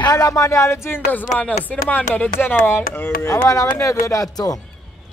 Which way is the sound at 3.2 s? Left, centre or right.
Left.